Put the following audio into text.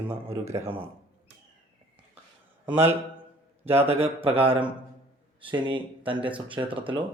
ഒരു ഗ്രഹമാണ്. എന്നാൽ ജാതക പ്രകാരം ശനി തന്റെ സ്വക്ഷേത്രത്തിലോ